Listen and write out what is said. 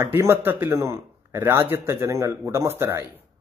അടിമത്തത്തിൽ നിന്നും രാജ്യത്തെ ജനങ്ങൾ ഉടമസ്ഥരായി.